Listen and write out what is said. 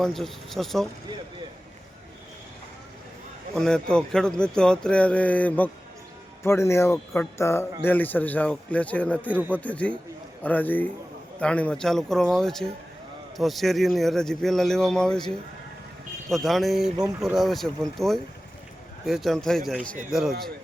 500, 600. અને તો ખેડૂત મિત્રો, અત્યારે મગફળીની આવક ઘટતા ડેલી સર્વિસ આવક લે છે અને તિરુપતિથી હરાજી ધાણીમાં ચાલુ કરવામાં આવે છે. તો શેરીની હરાજી પહેલાં લેવામાં આવે છે. તો ધાણી બમ્પર આવે છે, પણ તોય વેચાણ થઈ જાય છે દરરોજ.